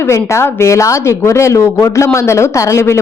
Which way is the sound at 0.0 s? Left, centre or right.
Left.